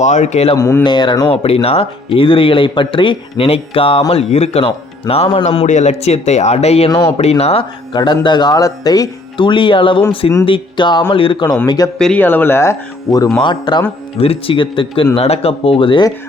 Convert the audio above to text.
வாழ்க்கையில் முன்னேறணும் அப்படின்னா எதிரிகளை பற்றி நினைக்காமல் இருக்கணும். நாம் நம்முடைய லட்சியத்தை அடையணும் அப்படின்னா கடந்த காலத்தை துளி அளவும் சிந்திக்காமல் இருக்கணும். மிகப்பெரிய அளவில் ஒரு மாற்றம் விருச்சிகத்துக்கு நடக்க போகுது.